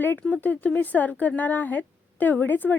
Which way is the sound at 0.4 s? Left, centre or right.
Left.